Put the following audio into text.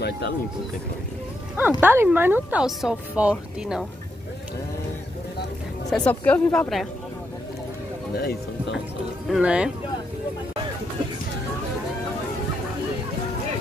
Mas tá limpo o tempo. Ah, tá limpo, mas não tá o sol forte, não. Isso é só porque eu vim pra praia. Não é isso, não tá o sol. Né?